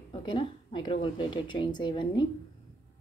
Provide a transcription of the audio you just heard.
ఓకేనా? Micro gold plated chains ఇవన్నీ.